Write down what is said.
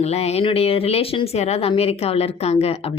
என்னுடைய ரிலேஷன்ஸ் யாராவது அமெரிக்காவில் இருக்காங்க.